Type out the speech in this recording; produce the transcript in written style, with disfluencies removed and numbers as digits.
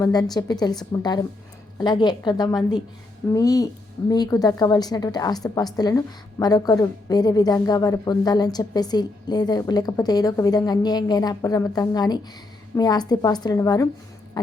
ఉందని చెప్పి తెలుసుకుంటారు. అలాగే కొంతమంది మీకు దక్కవలసినటువంటి ఆస్తిపాస్తులను మరొకరు వేరే విధంగా వారు పొందాలని చెప్పేసి, లేదా లేకపోతే ఏదో ఒక విధంగా అన్యాయంగా అయినా అప్రమత్తంగా కానీ మీ ఆస్తిపాస్తులను వారు.